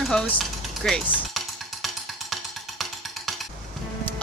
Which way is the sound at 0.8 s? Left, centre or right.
Centre.